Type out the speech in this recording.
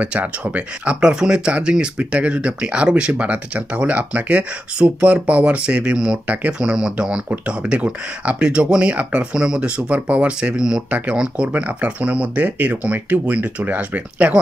Charge হবে। আপনার ফোনের চার্জিং স্পিডটাকে যদি আপনি আরও বেশি বাড়াতে চান, তাহলে আপনাকে super power saving মোডটাকে ফোনের মধ্যে অন করতে হবে। দেখুন, আপনি যখনই আপনার ফোনের মধ্যে super power saving মোডটাকে on করবেন, আপনার ফোনের মধ্যে এরকম একটি উইন্ডো চলে আসবে। এখন